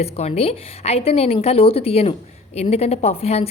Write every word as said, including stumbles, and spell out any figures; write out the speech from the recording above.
చేసుకోండి. అయితే నేను ఇంకా లోతు తీయను, ఎందుకంటే పఫ్ హ్యాండ్స్.